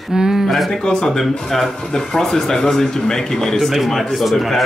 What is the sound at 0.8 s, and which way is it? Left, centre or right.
Speech, centre.